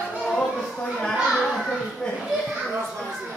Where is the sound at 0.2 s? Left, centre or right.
Centre.